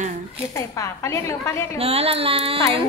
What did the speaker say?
อย่าใส่ปากป้าเรียกเร็วป้าเรียกเร็ว เนื้อละลาน ใส่